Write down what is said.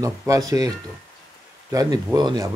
Nos pase esto. Ya ni puedo ni hablar.